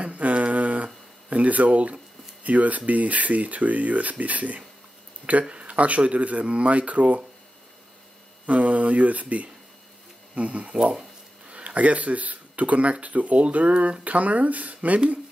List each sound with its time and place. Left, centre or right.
0.0 s a sound: right
1.3 s speech: right
2.4 s speech: right
5.5 s speech: right
8.5 s speech: right
10.8 s speech: right
11.5 s speech: right